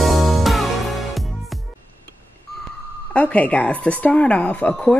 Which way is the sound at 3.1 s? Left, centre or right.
Left.